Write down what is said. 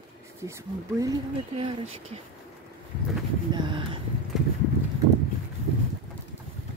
Здесь мы были в этой арочке. Да.